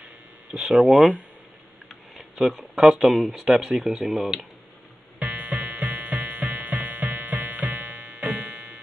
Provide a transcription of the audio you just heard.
The third one, the custom step sequencing mode.